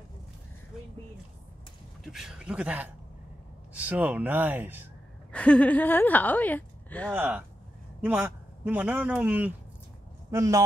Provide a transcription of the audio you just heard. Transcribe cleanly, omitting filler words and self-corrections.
Look at that. So nice. Hớn hở vậy. Yeah. Nhưng mà nó.